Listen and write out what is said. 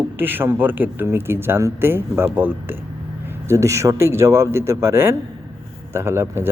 লোকটি সম্পর্কে তুমি কি জানতে বা বলতে? যদি সঠিক জবাব দিতে পারেন তাহলে আপনি।